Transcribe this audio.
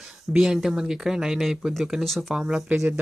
B అంటే మనకి ఇక్కడ 9 అయిపోద్ది, ఓకేనా. So formula apply చేద్దాం.